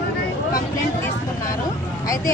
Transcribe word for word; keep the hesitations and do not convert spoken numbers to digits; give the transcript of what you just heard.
Complaint తీసుకున్నారు. అయితే.